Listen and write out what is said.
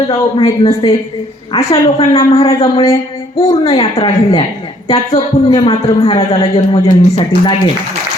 जावं माहीत नसते. अशा लोकांना महाराजामुळे पूर्ण यात्रा घडल्या. त्याचं पुण्य मात्र महाराजाला जन्मजन्मीसाठी लागेल.